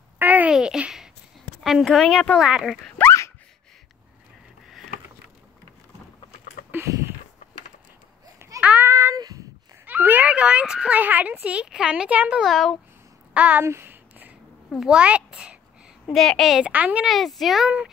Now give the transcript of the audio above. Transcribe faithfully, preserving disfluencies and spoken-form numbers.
All right, I'm going up a ladder. Um, we are going to play hide and seek. Comment down below, um, what there is. I'm gonna zoom.